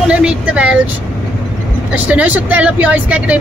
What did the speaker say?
Nicht mit der Welsch. Das ist der Neuchâteler bei uns gegenüber.